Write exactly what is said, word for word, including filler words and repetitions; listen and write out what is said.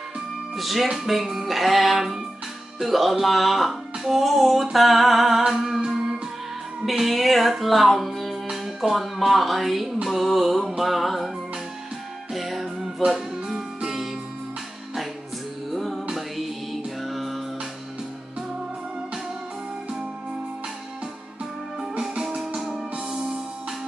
Riêng mình em tựa là thu tan, biết lòng còn mãi mơ màng, em vẫn tìm anh giữa mây ngàn.